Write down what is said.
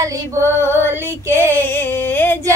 बोली के।